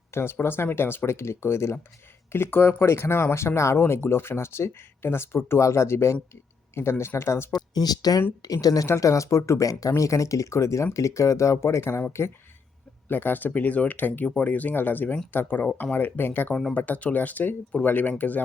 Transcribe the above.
Transfer আছে, আমি ট্রান্সফারে click করে দিলাম। ক্লিক করার পর এখানেও আমার সামনে আরও অনেকগুলো অপশান আসছে, transfer to Al Rajhi bank, international transfer, instant international transfer to bank. আমি এখানে ক্লিক করে দিলাম। ক্লিক করে দেওয়ার পর এখানে আমাকে লেখা আসছে please wait, thank you for using Al Rajhi bank. তারপর আমার ব্যাঙ্ক অ্যাকাউন্ট নাম্বারটা চলে আসছে, পূবালী ব্যাংকের যে।